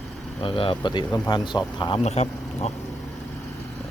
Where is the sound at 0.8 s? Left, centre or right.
Left.